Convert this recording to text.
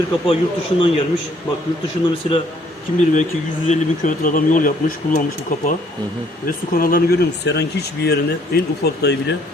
Kapağı yurt dışından gelmiş. Bak yurt dışında mesela kim bilir belki 100-150 bin kilometre adam yol yapmış, kullanmış bu kapağı. Ve su kanallarını görüyor musun? Herhangi hiçbir yerinde en ufak dahi bile.